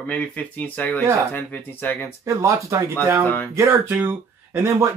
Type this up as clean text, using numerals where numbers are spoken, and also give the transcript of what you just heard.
Or maybe 15 seconds, like 10, 15 seconds. We had lots of time to get down, get our two, and then what?